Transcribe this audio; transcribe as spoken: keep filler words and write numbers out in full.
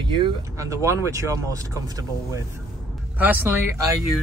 You and the one which you're most comfortable with. Personally, I use